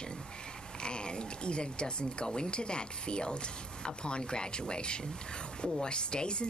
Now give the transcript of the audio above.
And either doesn't go into that field upon graduation or stays in.